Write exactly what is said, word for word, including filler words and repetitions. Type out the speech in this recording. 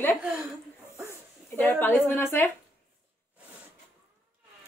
এতিয়া পানিচমেণ্ট আছে।